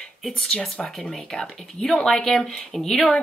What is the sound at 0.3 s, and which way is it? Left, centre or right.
Speech, centre.